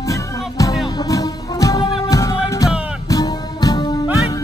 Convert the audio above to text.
Kaupponia. Oikeaan. Päin.